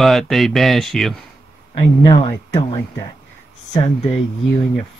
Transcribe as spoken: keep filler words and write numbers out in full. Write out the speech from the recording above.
But they banish you. I know, I don't like that. Someday you and your